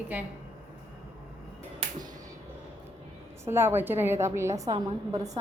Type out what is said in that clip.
ठीक आहे. असं लावायचे राहिलेत आपल्याला सामान. बरं.